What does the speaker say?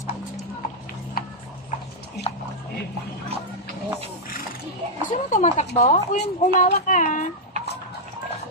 Gusto mo tumatakbo? Uy, umawa ka.